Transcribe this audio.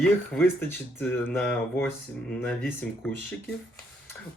Їх вистачить на 8 кущиків.